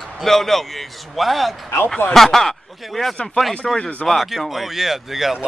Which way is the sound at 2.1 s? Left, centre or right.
Centre.